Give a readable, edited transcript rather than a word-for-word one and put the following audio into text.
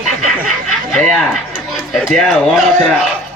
ஐயா சத்யா ஓமத்ரா.